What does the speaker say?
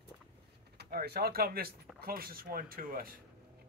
All right, so I'll come this closest one to us.